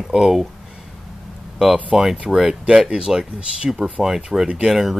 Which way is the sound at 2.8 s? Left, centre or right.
Right.